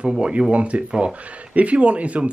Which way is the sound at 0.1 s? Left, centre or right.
Centre.